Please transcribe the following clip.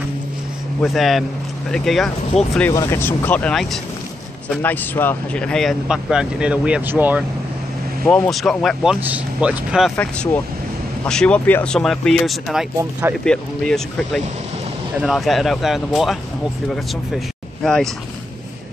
With a bit of giga. Hopefully we're going to get some cod tonight. It's a nice swell, as you can hear in the background, you can hear the waves roaring. We've almost gotten wet once, but it's perfect. So I'll show you what bait I'm going to be using tonight, one type of bait I'm going to be using quickly, and then I'll get it out there in the water and hopefully we'll get some fish. Right.